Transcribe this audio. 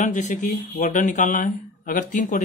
जैसे कि work done निकालना है, अगर तीन।